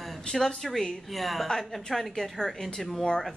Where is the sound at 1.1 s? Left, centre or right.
Centre.